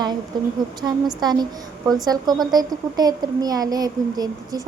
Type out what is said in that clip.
I hope तुम्ही खूप छान, मस्त आणि बोलसाल. कोमलताई, तू कुठे आहे? तर मी आले आहे भीमजयंतीची.